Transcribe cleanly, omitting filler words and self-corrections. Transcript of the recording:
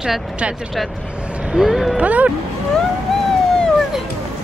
Četiri. Četiri. Pa dobro.